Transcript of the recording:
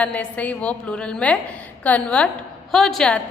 से ही वो प्लूरल में कन्वर्ट हो जाता।